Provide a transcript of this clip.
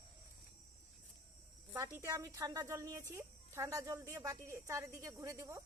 বাটিতে আমি ঠান্ডা জল নিয়েছি, ঠান্ডা জল দিয়ে বাটির চারিদিকে ঘুরে দিব।